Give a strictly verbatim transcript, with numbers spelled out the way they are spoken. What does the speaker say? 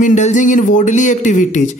Indulging in bodily activities.